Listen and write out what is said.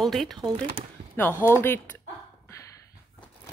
Hold it, hold it. No, hold it.